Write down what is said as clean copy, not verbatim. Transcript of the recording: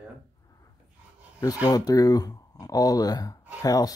Just going through all the house.